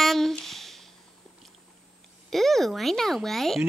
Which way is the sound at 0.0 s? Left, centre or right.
Centre.